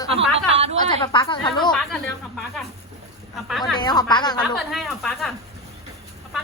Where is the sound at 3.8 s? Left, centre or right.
Centre.